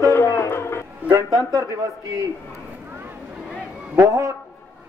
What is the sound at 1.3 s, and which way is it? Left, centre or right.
Speech, right.